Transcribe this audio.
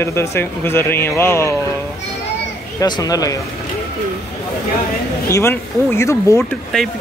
उधर से गुजर रही हैं। वाह वाह वाह, क्या सुंदर लगेगा। इवन ओ ये तो बोट टाइप।